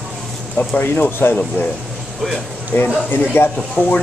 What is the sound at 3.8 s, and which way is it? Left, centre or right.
Speech, left.